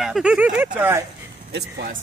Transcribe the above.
It's all right. It's plastic.